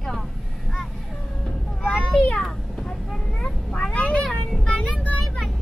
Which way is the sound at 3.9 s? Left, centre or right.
Left.